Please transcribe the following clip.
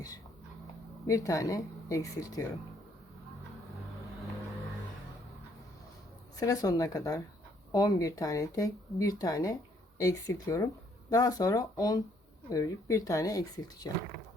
Bir tane eksiltiyorum. Sıra sonuna kadar 11 tane tek, bir tane eksiltiyorum. Daha sonra 10 örüp bir tane eksilteceğim.